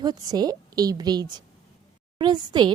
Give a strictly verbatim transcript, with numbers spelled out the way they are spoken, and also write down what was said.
হচ্ছে এই ব্রিজ। ইংরেজদের।